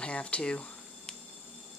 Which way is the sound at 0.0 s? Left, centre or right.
Left.